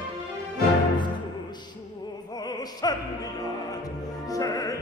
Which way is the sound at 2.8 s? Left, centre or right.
Centre.